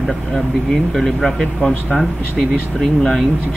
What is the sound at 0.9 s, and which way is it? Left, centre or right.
Speech, centre.